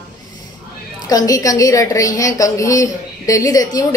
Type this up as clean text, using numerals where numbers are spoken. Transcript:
कंघी कंघी रट रही हैं, कंघी डेली देती हूँ।